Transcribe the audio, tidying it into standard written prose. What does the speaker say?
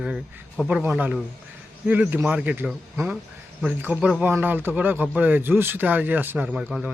కొబ్బరి బొండాలు మిగులుద్ది మార్కెట్లో. మరి కొబ్బరి బొండాలతో కూడా కొబ్బరి జ్యూస్ తయారు చేస్తున్నారు మరి కొంతమంది.